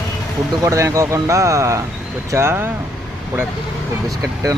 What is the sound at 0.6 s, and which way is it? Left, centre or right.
Speech, right.